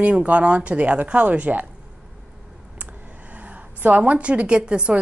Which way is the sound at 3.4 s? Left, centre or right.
Right.